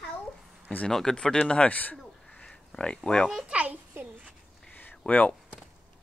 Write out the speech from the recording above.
Is he not good for doing the house? No. Right, well. Only Tyson. Well,